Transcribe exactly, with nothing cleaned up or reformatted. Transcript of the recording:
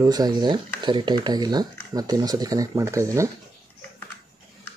Loose ಆಗಿದೆ, ಸರಿ tight ಆಗಿಲ್ಲ. ಮತ್ತೆ ಇನ್ನೊಂದ್ಸತಿ ಕನೆಕ್ಟ್ ಮಾಡ್ತಾ ಇದ್ದೀನಿ.